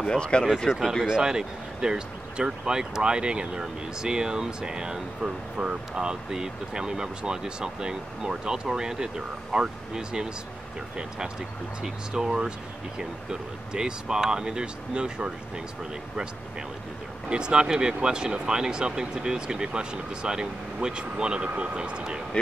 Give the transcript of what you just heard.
That's kind of a trip to do that. Exciting. There's dirt bike riding, and there are museums, and for the family members who want to do something more adult-oriented, there are art museums, there are fantastic boutique stores, you can go to a day spa. I mean, there's no shortage of things for the rest of the family to do there. It's not going to be a question of finding something to do, it's going to be a question of deciding which one of the cool things to do.